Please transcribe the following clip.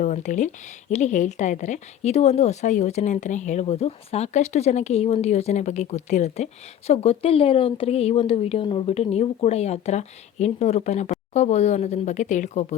ಅಂತೇಳಿ ಇಲ್ಲಿ ಹೇಳ್ತಾ ಇದ್ದಾರೆ. ಇದು ಒಂದು ಹೊಸ ಯೋಜನೆ ಅಂತಲೇ ಹೇಳ್ಬೋದು. ಸಾಕಷ್ಟು ಜನಕ್ಕೆ ಈ ಒಂದು ಯೋಜನೆ ಬಗ್ಗೆ ಗೊತ್ತಿರುತ್ತೆ. ಸೊ ಗೊತ್ತಿಲ್ಲದೆ ಇರೋವಂಥವ್ರಿಗೆ ಈ ಒಂದು ವಿಡಿಯೋ ನೋಡಿಬಿಟ್ಟು ನೀವು ಕೂಡ ಯಾವ ಥರ 800 ರೂಪಾಯಿನ ಪಡ್ಕೋಬೋದು ಅನ್ನೋದನ್ನ ಬಗ್ಗೆ ತಿಳ್ಕೊಬೋದು.